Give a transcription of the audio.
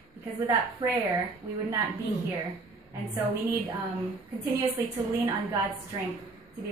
Because without prayer, we would not be here. And so we need continuously to lean on God's strength.